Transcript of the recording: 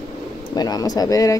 Bueno, vamos a ver.